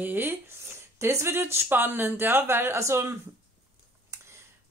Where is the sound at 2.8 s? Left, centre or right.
Right.